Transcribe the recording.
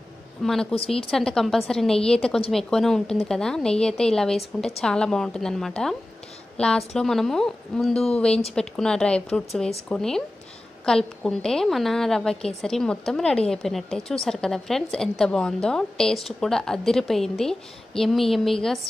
మనకు స్వీట్స్ అంటే కంపల్సరీ నెయ్యి అయితే కొంచెం ఎక్కువనే ఉంటుంది కదా, నెయ్యి అయితే ఇలా వేసుకుంటే చాలా బాగుంటుంది అనమాట. లాస్ట్లో మనము ముందు వేయించి పెట్టుకున్న డ్రై ఫ్రూట్స్ వేసుకొని కలుపుకుంటే మన రవ్వ కేసరి మొత్తం రెడీ అయిపోయినట్టే. చూసారు కదా ఫ్రెండ్స్ ఎంత బాగుందో, టేస్ట్ కూడా అదిరిపోయింది, ఎమ్మి ఎమ్మిగా.